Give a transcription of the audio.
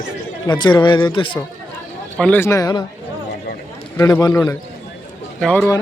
1,25,000 అయితే ఇస్తావు. పనులు వేసినాయా? రెండు బండ్లు ఉన్నాయి. ఎవరు?